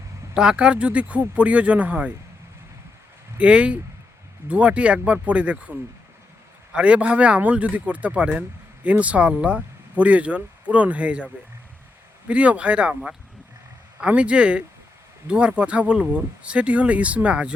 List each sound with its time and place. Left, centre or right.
0.3 s speech: centre
3.3 s speech: centre
6.7 s speech: centre
12.3 s speech: centre
14.0 s speech: centre